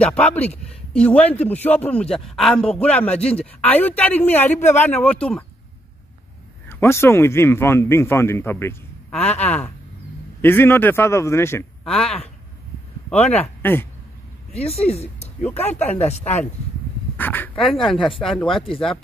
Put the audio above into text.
The public. He went mu shop muja ambogula majinja. Are you telling me alibe bana wotuma? What's wrong with him being found in public? Ah ah. Is he not the father of the nation? Ah ah. Ona. Eh. This is, you can't understand. Can't understand what is happening.